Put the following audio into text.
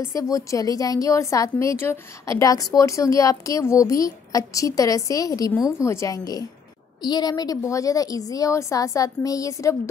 से वो चले जाएंगे और साथ में जो डार्क स्पॉट्स होंगे आपके वो भी अच्छी तरह से रिमूव हो जाएंगे। ये रेमेडी बहुत ज़्यादा इजी है और साथ साथ में ये सिर्फ